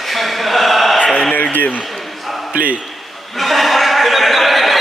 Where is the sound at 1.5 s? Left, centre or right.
Left.